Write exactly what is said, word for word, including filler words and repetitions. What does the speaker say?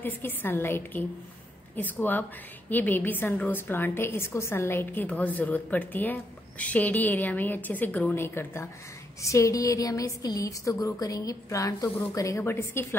इसकी सनलाइट की, इसको आप, ये baby sunrose plant है, इसको सनलाइट की बहुत ज़रूरत पड़ती है। शेडी एरिया में ये अच्छे से ग्रो नहीं करता। शेडी एरिया में इसकी लीव्स तो ग्रो करेंगी, प्लांट तो ग्रो करेगा, बट इसकी।